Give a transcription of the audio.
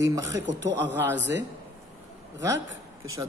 יימחק אותו הרע הזה רק כשאדם.